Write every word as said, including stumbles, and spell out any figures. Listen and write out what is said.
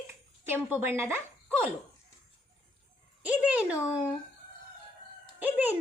ಕೆಂಪು ಬಣ್ಣದ ಕೋಲು. ಇದೇನು? ಇದೇನು?